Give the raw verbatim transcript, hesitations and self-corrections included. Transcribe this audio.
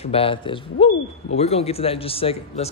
Bath is woo. But we're gonna get to that in just a second. Let's